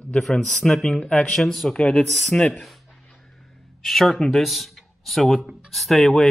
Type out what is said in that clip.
Different snipping actions. Okay, I did snip, shorten this so it would stay away.